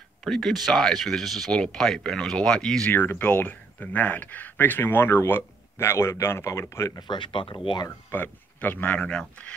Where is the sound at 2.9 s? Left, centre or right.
Left.